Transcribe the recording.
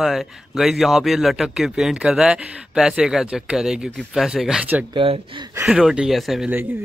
Guys यहाँ पे लटक के पेंट कर रहा है, पैसे का चक्कर है, क्योंकि पैसे का चक्कर है, रोटी कैसे मिलेगी।